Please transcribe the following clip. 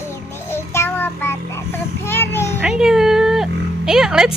Ini Ica mau pakai strawberry. Ayo, ayo, let's.